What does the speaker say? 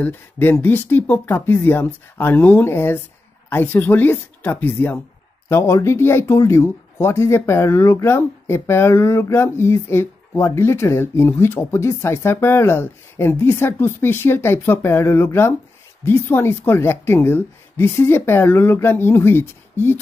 Then this type of trapeziums are known as isosceles trapezium. Now already I told you what is a parallelogram. A parallelogram is a quadrilateral in which opposite sides are parallel, and these are two special types of parallelogram. This one is called rectangle. This is a parallelogram in which each